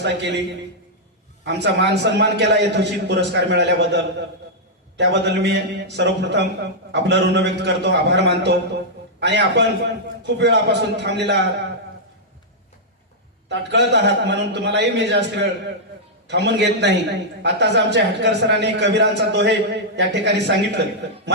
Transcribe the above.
केली, आमचा मान सन्मान केला यथोचित पुरस्कार मिळाल्याबद्दल, त्याबद्दल मी सर्वप्रथम आपलं ऋण व्यक्त करतो, आभार मानतो. आणि आपण खूप वेळापासून थांबलेला आहात, ताटकळत आहात, म्हणून तुम्हालाही मी जास्त वेळ थांबून घेत नाही. आताच आमच्या हटकर सरांनी कबीरांचा दोहे या ठिकाणी सांगितलं.